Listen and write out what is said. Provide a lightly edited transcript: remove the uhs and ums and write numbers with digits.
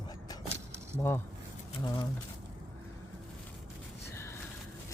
뭐?